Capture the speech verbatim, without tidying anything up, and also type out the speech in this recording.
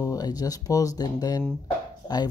I just paused and then I.